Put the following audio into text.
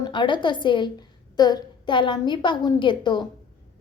अडत असेल तर त्याला मी पाहून घेतो.